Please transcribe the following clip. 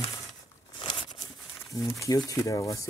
Aqui eu tirar o